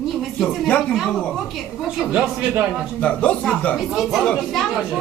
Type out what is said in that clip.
Ні, ми звідси не Дякуємо за увагу. підемо, поки До свидания. Да, до свидания. Ми звідси не підемо.